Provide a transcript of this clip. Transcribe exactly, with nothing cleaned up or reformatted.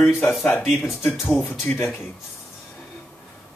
Roots that sat deep and stood tall for two decades.